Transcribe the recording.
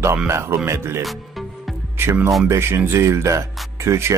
Məhrum edilib. 2015-ci ildə Türkiyə.